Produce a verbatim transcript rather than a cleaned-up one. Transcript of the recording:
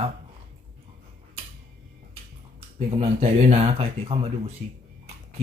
เป็นกำลังใจด้วยนะ ใครที่เข้ามาดูชิค